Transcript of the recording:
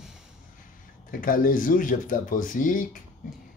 Թքալեզու, ժպտափոսիկ։